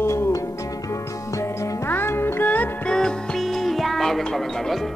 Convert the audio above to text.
Berenang ke tepian. Bagus, bagus, bagus.